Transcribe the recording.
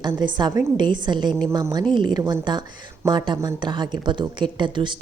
ಅಂದರೆ 7 ಡೇಸಲ್ಲೇ ನಿಮ್ಮ ಮನೆಯಲ್ಲಿ ಇರುವಂಥ ಮಾಟ ಮಂತ್ರ ಆಗಿರ್ಬೋದು, ಕೆಟ್ಟ ದೃಷ್ಟಿ.